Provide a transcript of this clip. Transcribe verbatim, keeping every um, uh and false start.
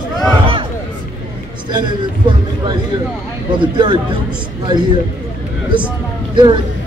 Standing in front of me right here, Brother Derek Dukes right here. This Derek.